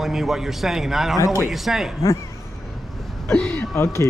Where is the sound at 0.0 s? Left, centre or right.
Centre.